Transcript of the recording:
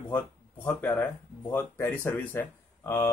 बहुत बहुत प्यारा है, बहुत प्यारी सर्विस है।